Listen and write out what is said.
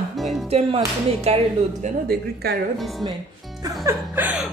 When you tell man say make e carry load, dem no dey gree carry, all these men.